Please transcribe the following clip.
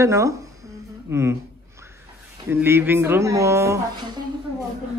No? Yung living room mo.